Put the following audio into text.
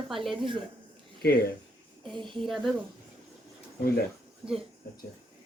ফালিয়ে দিছে। কে? হীরা বেগম। মহিলা? জি। আচ্ছা।